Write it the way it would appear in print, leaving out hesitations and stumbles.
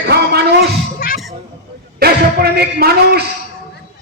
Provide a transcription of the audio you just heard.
খাওয়া মানুষ, দেশপ্রেমিক মানুষ।